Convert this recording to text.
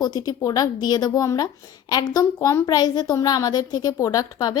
প্রতিটি প্রোডাক্ট দিয়ে দেবো আমরা। একদম কম প্রাইসে তোমরা আমাদের থেকে প্রোডাক্ট পাবে।